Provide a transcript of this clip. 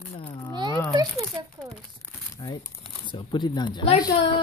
Merry Christmas, of course. Alright, so put it down, Josh. Lurko.